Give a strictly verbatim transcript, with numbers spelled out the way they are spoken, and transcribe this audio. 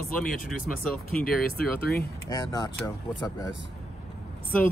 Let me introduce myself, King Darius three oh three. And Nacho. What's up, guys? So